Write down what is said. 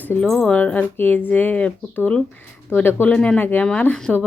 ছিল আর কি যে পুতুল, তো ওইটা কোলে নেন আগে আমার। তো।